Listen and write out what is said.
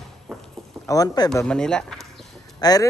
Ah, 1.5 ba Manila? Ay.